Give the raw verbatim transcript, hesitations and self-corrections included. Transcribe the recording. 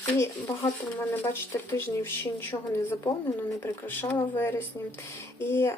І багато в мене, бачите, тижнів ще нічого не заповнено, не прикрашала в вересні. І